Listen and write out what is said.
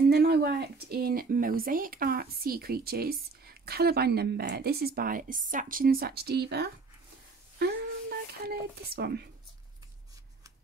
And then I worked in Mosaic Art Sea Creatures, Colour by Number. This is by Sachin Sachdeva. And I coloured this one.